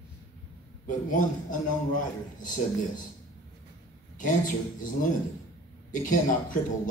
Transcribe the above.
But one unknown writer has said this: cancer is limited. It cannot cripple